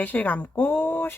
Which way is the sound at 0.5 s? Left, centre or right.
Left.